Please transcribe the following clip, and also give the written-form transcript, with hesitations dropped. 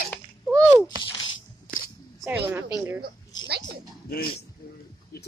Woo! Sorry about my finger.